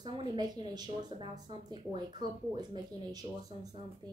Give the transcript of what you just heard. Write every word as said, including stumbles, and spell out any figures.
Someone is making a choice about something, or a couple is making a choice on something.